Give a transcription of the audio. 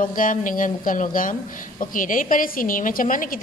Logam dengan bukan logam. Okey, daripada sini macam mana kita